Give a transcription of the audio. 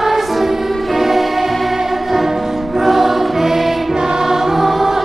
Together, proclaim the